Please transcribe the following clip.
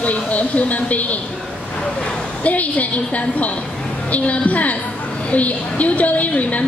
With a human being. There is an example. In the past, we usually remember.